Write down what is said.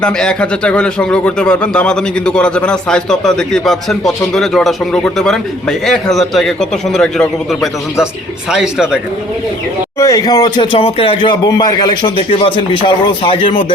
দাম 1000 টাকা হলে সংগ্রহ করতে পারবেন, দামাদামি কিন্তু করা যাবে না। সাইজ তো আপনারা দেখতেই পাচ্ছেন, পছন্দ হলে জোড়াটা সংগ্রহ করতে পারেন। ভাই 1000 টাকায় কত সুন্দর এক জোড়া কবুতর পাইতেছেন, জাস্ট সাইজটা দেখেন। এখানে হচ্ছে চমৎকার এক জোড়া বোম্বাইয়ের কালেকশন দেখতে পাচ্ছেন, বিশাল বড় সাইজের মধ্যে।